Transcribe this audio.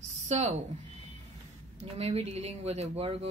So you may be dealing with a Virgo,